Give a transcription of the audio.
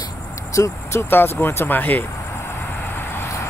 Two thoughts go into my head.